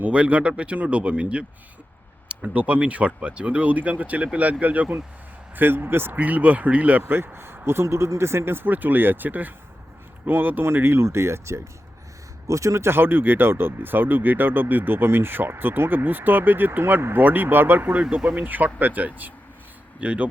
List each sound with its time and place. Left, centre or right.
0.0 s speech: right
5.5 s speech: right
6.1 s speech: right
7.3 s speech: right
8.6 s speech: right
12.5 s speech: right